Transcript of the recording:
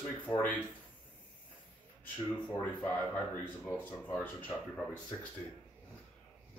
Week 42, 45. I'm reasonable. Sunflowers are choppy, probably 60.